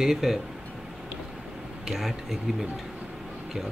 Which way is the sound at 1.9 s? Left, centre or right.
Centre.